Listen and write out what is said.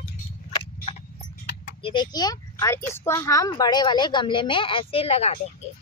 ये देखिए, और इसको हम बड़े वाले गमले में ऐसे लगा देंगे।